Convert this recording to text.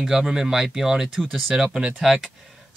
Government might be on it too to set up an attack.